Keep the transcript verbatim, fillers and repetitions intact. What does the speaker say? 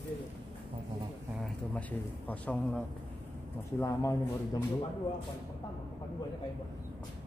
Nah, itu masih kosong lah. Masih lama ini baru jam dua. Dua, pertama, dua nya kayak.